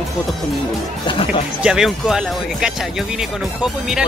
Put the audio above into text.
Fotos con ninguno. Ya veo un koala, oye, cacha, yo vine con un jopo y mira.